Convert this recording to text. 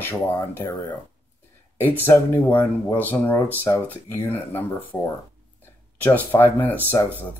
Oshawa, Ontario. 871 Wilson Road South, Unit number 4. Just 5 minutes south of